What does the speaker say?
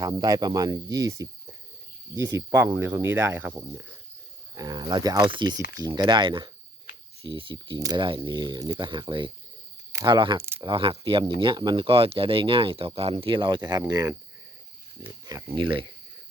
ทำได้ประมาณ20ป้องในตรงนี้ได้ครับผมเนี่ย เราจะเอา40กิ่งก็ได้นะ40กิ่งก็ได้นี่อันนี้ก็หักเลย ถ้าเราหักเตรียมอย่างเงี้ย มันก็จะได้ง่ายต่อการที่เราจะทำงาน หักอย่างนี้เลย